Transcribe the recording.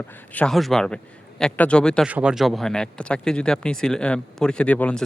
সাহস বাড়বে। একটা জবে তো আর সবার জব হয় না। একটা চাকরি যদি আপনি পরীক্ষা দিয়ে বলেন যে।